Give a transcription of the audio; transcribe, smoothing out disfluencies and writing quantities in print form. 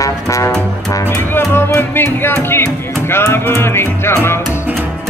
You go home with me, I'll keep you company, Thomas.